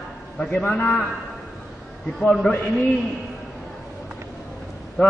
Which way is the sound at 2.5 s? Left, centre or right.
Centre.